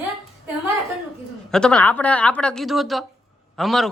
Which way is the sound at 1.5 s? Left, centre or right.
Centre.